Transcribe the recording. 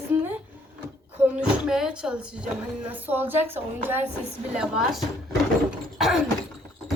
Sizinle konuşmaya çalışacağım. Hani nasıl olacaksa oyuncağın sesi bile var.